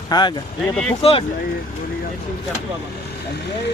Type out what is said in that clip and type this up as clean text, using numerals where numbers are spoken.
हा का? हे तर फुकट.